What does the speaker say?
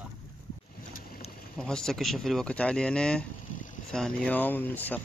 وهسه كشف الوقت علينا ثاني يوم من السفر.